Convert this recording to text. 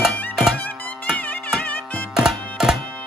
(no speech)